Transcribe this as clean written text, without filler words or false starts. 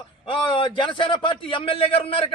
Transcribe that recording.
Janasena party MLA గారు ఉన్నారు.